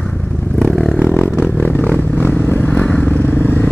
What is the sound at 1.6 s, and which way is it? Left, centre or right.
Vehicle, left.